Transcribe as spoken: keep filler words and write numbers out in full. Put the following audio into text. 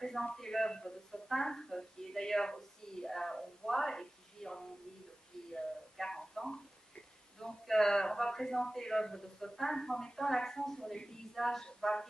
Présenter l'œuvre de ce peintre, qui est d'ailleurs aussi euh, hongrois et qui vit en Hongrie depuis euh, quarante ans. Donc, euh, on va présenter l'œuvre de ce peintre en mettant l'accent sur les paysages variés.